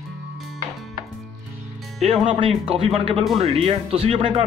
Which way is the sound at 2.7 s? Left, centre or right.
Right.